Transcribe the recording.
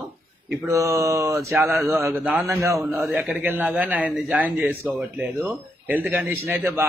ఇప్పుడు చాలా దారుణంగా ఉన్నారు. ఎక్కడికి వెళ్ళినా కానీ ఆయన్ని జాయిన్ చేసుకోవట్లేదు. హెల్త్ కండిషన్ అయితే బాగా.